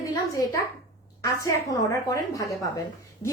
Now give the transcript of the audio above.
দিলাম যে এটা আছে, এখন অর্ডার করেন, ভাগে পাবেন।